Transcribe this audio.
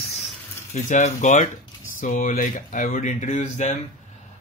Which I have got. So like I would introduce them.